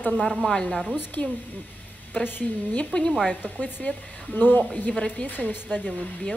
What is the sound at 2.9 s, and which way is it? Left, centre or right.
Speech, left.